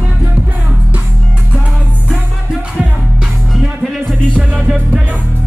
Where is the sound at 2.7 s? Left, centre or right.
Centre.